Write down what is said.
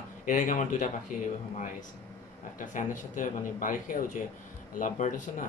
এর আগে আমার দুইটা পাখি এভাবে মারা গেছে, একটা ফ্যানের সাথে মানে বাড়ি খেয়ে, ওই যে লাভবার্ড আছে না।